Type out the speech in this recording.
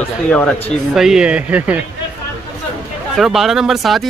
सस्ती और अच्छी भी। सही है। चलो 12 नंबर साथ ही।